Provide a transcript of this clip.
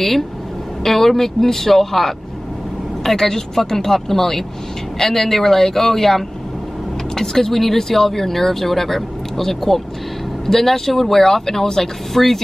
And it would make me so hot. Like, I just fucking popped the molly. And then they were like, oh yeah, it's because we need to see all of your nerves or whatever. I was like, cool. Then that shit would wear off and I was like freezing.